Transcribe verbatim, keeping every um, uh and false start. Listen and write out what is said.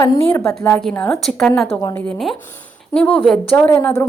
ಪನ್ನೀರ್ ಬದಲಾಗಿ ನಾನು ಚಿಕನ್ನ ತೊಗೊಂಡಿದ್ದೀನಿ. ನೀವು ವೆಜ್ ಅವ್ರೇನಾದರೂ.